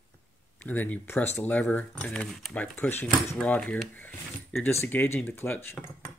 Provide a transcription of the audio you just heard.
And then you press the lever, and then by pushing this rod here, you're disengaging the clutch.